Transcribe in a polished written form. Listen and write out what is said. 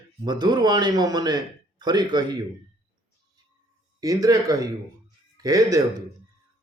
મધુર વાણીમાં મને ફરી કહ્યું. ઇન્દ્રે કહ્યું કે હે દેવદૂત.